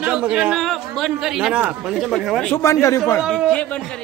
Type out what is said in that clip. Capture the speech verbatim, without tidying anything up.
બંધ કરી. શું બંધ કર્યું પણ? બંધ કરી.